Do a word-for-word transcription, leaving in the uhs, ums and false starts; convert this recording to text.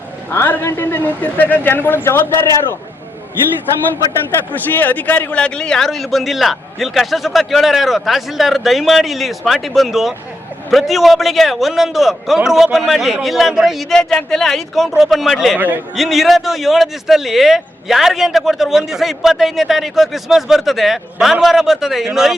ಆರು ಗಂಟೆಯಿಂದ ನಿಂತಿರ್ತಕ್ಕಂಥ ಜನಗಳಿಗೆ ಜವಾಬ್ದಾರಿ ಯಾರು? ಇಲ್ಲಿ ಸಂಬಂಧಪಟ್ಟಂತ ಕೃಷಿ ಅಧಿಕಾರಿಗಳಾಗ್ಲಿ ಯಾರು ಇಲ್ಲಿ ಬಂದಿಲ್ಲ. ಇಲ್ಲಿ ಕಷ್ಟ ಸುಖ ಕೇಳೋರು ಯಾರು? ತಹಸೀಲ್ದಾರ್ ದಯಮಾಡಿ ಇಲ್ಲಿ ಸ್ಪಾಟಿಗೆ ಬಂದು ಪ್ರತಿ ಹೋಬಳಿಗೆ ಒಂದೊಂದು ಕೌಂಟರ್ ಓಪನ್ ಮಾಡ್ಲಿ. ಇಲ್ಲ ಅಂದ್ರೆ ಇದೇ ಜಾಗದಲ್ಲಿ ಐದು ಕೌಂಟರ್ ಓಪನ್ ಮಾಡ್ಲಿ. ಇನ್ ಇರೋದು ಏಳು ದಿವಸದಲ್ಲಿ ಯಾರಿಗೆ ಅಂತ ಕೊಡ್ತಾರೆ? ಒಂದ್ ದಿವಸ ಇಪ್ಪತ್ತೈದನೇ ತಾರೀಕು ಕ್ರಿಸ್ಮಸ್ ಬರ್ತದೆ, ಭಾನುವಾರ ಬರ್ತದೆ. ಇನ್ನು.